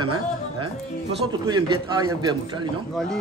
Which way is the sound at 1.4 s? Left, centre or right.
Centre.